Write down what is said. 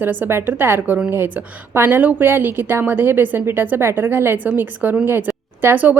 असं बॅटर तयार करून घ्यायचं. पाण्याला उकळी आली की त्यामध्ये हे बेसन पिठाचं बॅटर घालायचं, मिक्स करून घ्यायचं. त्यासोबत.